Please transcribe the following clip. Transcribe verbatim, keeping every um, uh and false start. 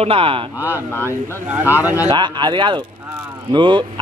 ఉన్నా? నా ఇంట్లో కారం అది కాదు, నువ్వు.